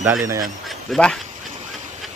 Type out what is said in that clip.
Dali na yan. Di ba?